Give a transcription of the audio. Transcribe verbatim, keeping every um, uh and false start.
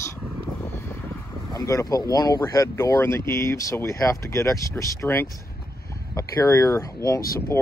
I'm gonna put one overhead door in the eaves, so we have to get extra strength. A carrier won't support.